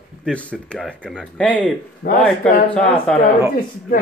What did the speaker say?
Tissitkään ehkä näkyy. Hei, paikka nyt saatana. No.